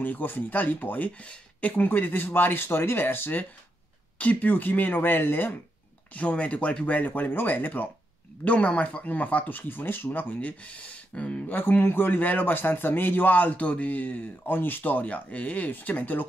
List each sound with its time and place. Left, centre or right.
0.0 s speech: left
1.8 s speech: left
4.2 s speech: left
6.1 s speech: left
10.4 s speech: left
11.5 s speech: left